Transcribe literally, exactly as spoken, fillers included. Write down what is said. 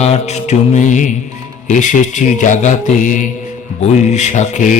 চুমে এসেছি জাগাতে বৈশাখে।